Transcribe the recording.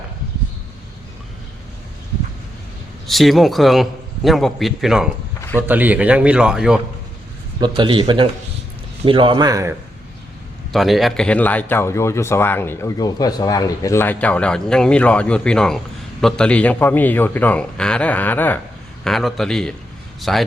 4 โมงครึ่งยังบ่ปิดพี่น้องลอตเตอรี่ก็ยังมีเลาะอยู่ ลอตเตอรี่เพิ่นยัง มีเลาะมา ตอนนี้แอดก็เห็นหลายเจ้าอยู่สว่างนี่เอาอยู่เพื่อสว่างนี่เห็นหลายเจ้าแล้วยังมีเลาะอยู่พี่น้องลอตเตอรี่ยังพอมีอยู่พี่น้องหาเด้อหาเด้อหาลอตเตอรี่สาย